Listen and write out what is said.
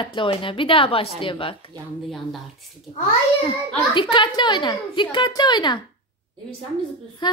Dikkatli oyna. Bir daha başlıyor bak. Yandı yandı, artistlik yapıyor. Hayır. Dikkatli oyna. Dikkatli oyna. Emir, sen mi zıplıyorsun?